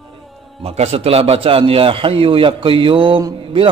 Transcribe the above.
Maka setelah bacaan Ya Hayyu Ya Qayyum, bila